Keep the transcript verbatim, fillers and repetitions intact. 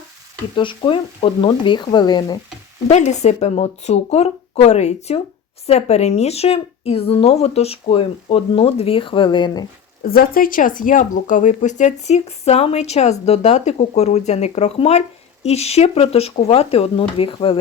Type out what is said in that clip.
І тушкуємо одну-дві хвилини. Далі сипемо цукор, корицю, все перемішуємо і знову тушкуємо одну-дві хвилини. За цей час яблука випустять сік, саме час додати кукурудзяний крохмаль і ще протушкувати одну-дві хвилини.